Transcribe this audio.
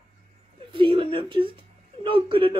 The feeling of just not good enough.